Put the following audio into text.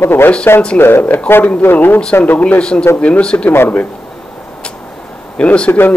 ಮತ್ತು Vice Chancellor according to the rules and regulations of the university ಮಾಡಬೇಕು. University.